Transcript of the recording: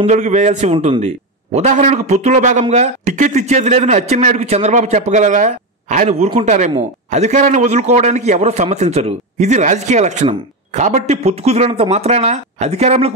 ముందడుగు వేయాల్సి ఉంటుంది. ఉదాహరణకు పొత్తులో భాగంగా టికెట్ ఇచ్చేది లేదని అచ్చెన్నాయుడుకు చంద్రబాబు చెప్పగలరా? ఆయన ఊరుకుంటారేమో. అధికారాన్ని వదులుకోవడానికి ఎవరూ సమ్మతించరు. ఇది రాజకీయ లక్షణం. కాబట్టి పొత్తు కుదిరినంత మాత్రాన అధికారంలోకి